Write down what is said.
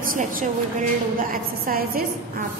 Next lecture we will do the exercises.